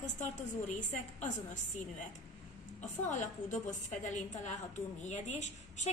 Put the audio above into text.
Tartozó részek azonos színűek. A fa alakú doboz fedelén található mélyedés.